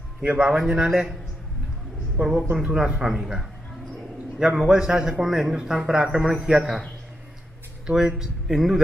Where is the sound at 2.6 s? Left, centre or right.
Right.